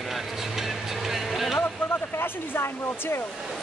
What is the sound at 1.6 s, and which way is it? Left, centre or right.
Speech, left.